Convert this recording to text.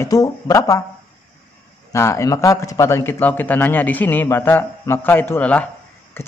Itu berapa? Nah, maka kecepatan kita, kalau kita nanya di sini, maka itu adalah.